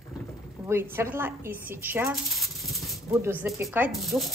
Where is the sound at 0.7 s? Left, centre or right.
Centre.